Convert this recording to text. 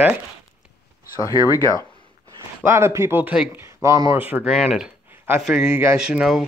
Okay, so here we go. A lot of people take lawnmowers for granted. I figure you guys should know